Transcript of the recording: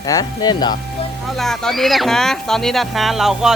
ฮะเล่นเหรอ เอาล่ะตอนนี้นะคะเราก็